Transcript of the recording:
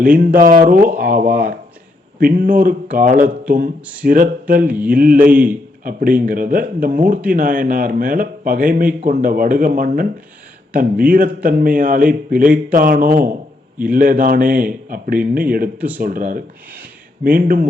அழிந்தாரோ ஆவார், பின்னொரு காலத்தும் சிறத்தல் இல்லை அப்படிங்கிறத இந்த மூர்த்தி நாயனார் மேலே பகைமை கொண்ட வடுக மன்னன் தன் வீரத்தன்மையாலே பிழைத்தானோ இல்லைதானே அப்படின்னு எடுத்து சொல்கிறாரு. மீண்டும்.